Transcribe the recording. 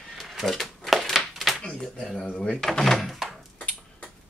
But let me get that out of the way.